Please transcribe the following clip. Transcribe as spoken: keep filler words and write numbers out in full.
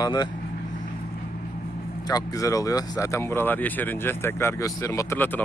Çok güzel oluyor. Zaten buralar yeşerince tekrar gösteririm. Hatırlatın.